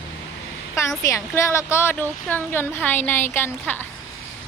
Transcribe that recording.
ฟังเสียงเครื่องแล้วก็ดูเครื่องยนต์ภายในกันค่ะ